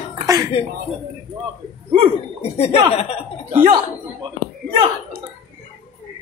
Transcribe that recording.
Ya. Ya. Ya.